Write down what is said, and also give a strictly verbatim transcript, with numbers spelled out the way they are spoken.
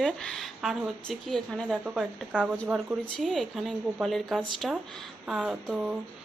আর হচ্ছে কি, এখানে দেখো কয়েকটা কাগজ বার করেছি, এখানে গোপালের কাজটা। তো।